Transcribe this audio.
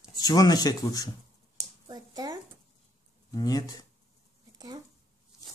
С чего начать лучше? Вот так. Нет. Вот так.